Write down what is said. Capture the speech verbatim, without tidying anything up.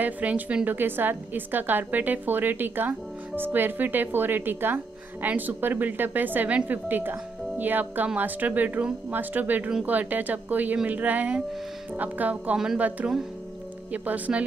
है French window के साथ। इसका कारपेट है फोर एटी का, स्क्वायर फीट है फोर एटी का and super built up है सेवन फिफ्टी का। ये आपका master bedroom, master bedroom को अटैच आपको ये मिल रहा है आपका कॉमन बाथरूम। ये पर्सनल।